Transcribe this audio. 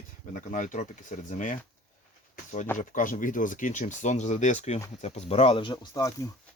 Ви на каналі Тропіки серед зими. Сьогодні вже покажемо відео, закінчуємо сезон з редискою. Це позбирали вже остатню.